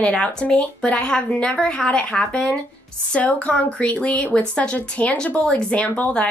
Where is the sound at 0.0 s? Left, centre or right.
Centre.